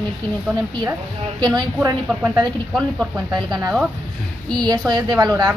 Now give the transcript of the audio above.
1.500 lempiras, que no incurre ni por cuenta de Cricol ni por cuenta del ganador. Y eso es de valorar.